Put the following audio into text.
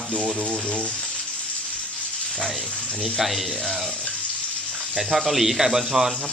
ดูดูดู ไก่ อันนี้ไก่ทอดเกาหลีไก่บอนชอนครับ